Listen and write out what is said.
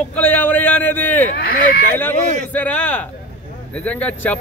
కుక్కలు ఎవరయ్యా అనేది అనే డైలాగ్ చూసారా? నిజంగా.